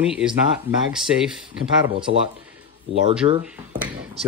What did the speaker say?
Is not MagSafe compatible. It's a lot larger. See,